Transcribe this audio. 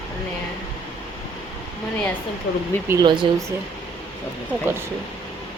અને મને આ છે ને થોડુંક બીપી લો જેવું છે, શું કરશું?